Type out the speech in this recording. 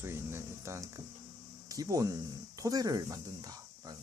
수 있는 일단 그 기본 토대를 만든다라는.